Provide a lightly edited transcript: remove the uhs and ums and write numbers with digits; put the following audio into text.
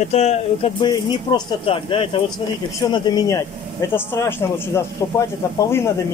Это как бы не просто так, да, это вот смотрите, все надо менять. Это страшно вот сюда вступать, это полы надо менять.